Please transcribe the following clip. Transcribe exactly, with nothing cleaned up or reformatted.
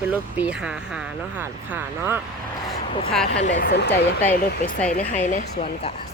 เป็นรถปีห้าห้าเนาะค่ะลูกค้าเนาะ ลูกค้าท่านใดสนใจอยากได้รถไปใส่ในไร่ในสวนก็